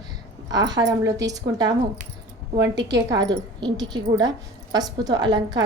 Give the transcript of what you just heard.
ఆహారంలో తీసుకుంటాము. ఒంటికే కాదు, ఇంటికి కూడా పసుపుతో అలంకారం.